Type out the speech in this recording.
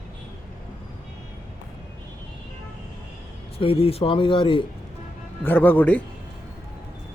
So ఇది స్వామిగారి గర్భగుడి.